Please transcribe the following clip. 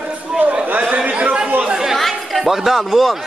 Дайте микрофон. Богдан, вон!